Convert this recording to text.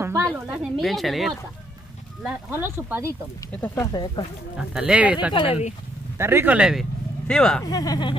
Palo, la semilla Bien chelito. Solo chupadito. Esta está seca. Hasta Levi está comiendo. Está rico, Levi. Sí va.